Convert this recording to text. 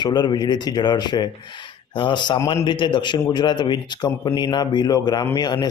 Solar વીજળીથી ઝળહળશે. સામાન્ય રીતે દક્ષિણ ગુજરાત વીજ કંપનીના બિલો ગ્રામ્ય અને